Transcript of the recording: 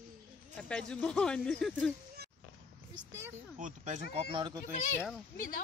É pé de nome. Stefan. Pô, tu pede um copo na hora que eu tô enchendo? Me dá.